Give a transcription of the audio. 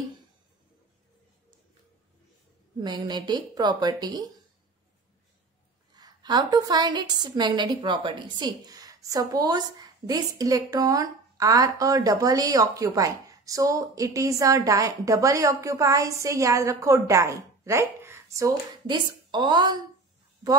Magnetic property. How to find its magnetic property? See, suppose this electron are a double E occupy. So it is a di, double E occupy से याद रखो di, right? So this all